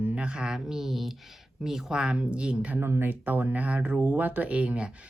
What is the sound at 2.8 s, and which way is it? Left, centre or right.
Speech, right.